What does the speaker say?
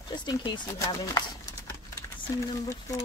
Just in case you haven't seen them before.